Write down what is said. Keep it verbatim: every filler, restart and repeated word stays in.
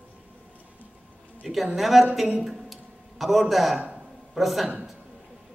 You can never think about the present.